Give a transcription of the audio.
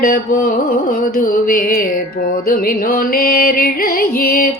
போதுவே போதுமினோ நேரிழையீர்.